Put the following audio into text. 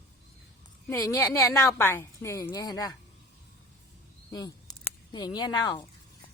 เนี่ยอย่างเงี้ยเนี่ยเน่าไปเนี่ยอย่างเงี้ยเห็นป่ะ นี่ อย่างเงี้ยเน่า